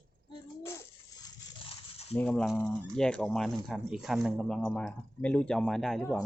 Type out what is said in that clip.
ไม่รู้ นี่กำลังแยกออกมาหนึ่งคัน อีกคันหนึ่งกำลังเอามาครับไม่รู้จะเอามาได้หรือเปล่า